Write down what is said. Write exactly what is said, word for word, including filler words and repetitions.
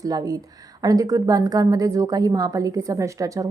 लावीत. अनधिकृत बांधकामामध्ये जो काही महापालिकेचा भ्रष्टाचार.